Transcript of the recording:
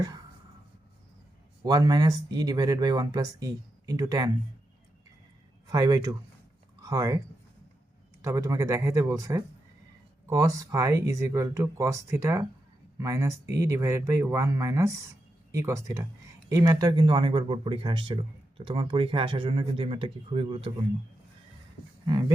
One minus e divided by one plus e into tan phi by two হয়, তবে তোমাকে দেখাইতে বলছে cos phi is equal to cos theta minus e divided by one minus e cos theta। এই ম্যাথটাও কিন্তু অনেকবার board পরীক্ষা আসছিল। তো তোমার পরীক্ষায় আসার জন্য কিন্তু এই ম্যাথটা কি খুবই গুরুত্বপূর্ণ। হ্যাঁ।